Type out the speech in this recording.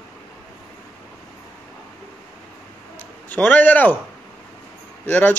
सोना इधर आओ, इधर आओ।